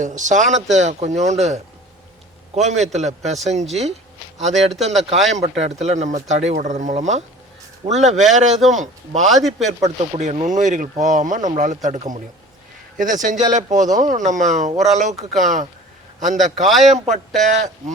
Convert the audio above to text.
சாணத்தை கொஞ்சோண்டு கோமியத்தில் பிசைஞ்சு அதை எடுத்து அந்த காயம்பட்ட இடத்துல நம்ம தடவி விடுறது மூலமாக உள்ள வேறு எதுவும் பாதிப்பு ஏற்படுத்தக்கூடிய நுண்ணுயிர்கள் போகாமல் நம்மளால் தடுக்க முடியும். இதை செஞ்சாலே போதும், நம்ம ஓரளவுக்கு அந்த காயம்பட்ட.